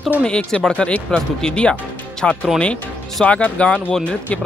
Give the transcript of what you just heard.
छात्रों ने एक से बढ़कर एक प्रस्तुति दिया। छात्रों ने स्वागत गान व नृत्य के।